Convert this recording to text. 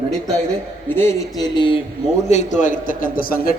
ನಡೀತಾ ಇದೆ. ಇದೇ ರೀತಿಯಲ್ಲಿ ಮೌಲ್ಯಯುತವಾಗಿರ್ತಕ್ಕಂಥ ಸಂಘಟನೆ.